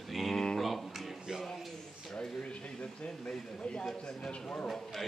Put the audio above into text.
Any problem you've got. Greater is he that's in me than he that's in this world.